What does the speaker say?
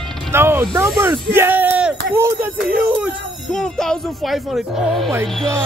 No, numbers! Yeah! Oh, that's huge! 12,500. Oh my God.